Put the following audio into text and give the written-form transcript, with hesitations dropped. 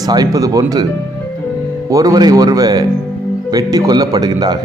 சாய்ப்பது போன்று ஒருவரை ஒருவர் வெட்டி கொல்லப்படுகின்றார்கள்.